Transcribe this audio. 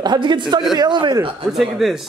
How'd you get stuck in the elevator? We're taking this.